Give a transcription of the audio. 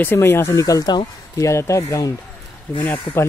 जैसे मैं यहाँ से निकलता हूँ तो ये आ जाता है ग्राउंड, जो मैंने आपको पहले।